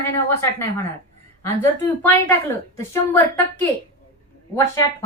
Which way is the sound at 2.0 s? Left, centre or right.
Centre.